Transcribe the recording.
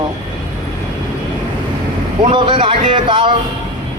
15 দিন আগে তার।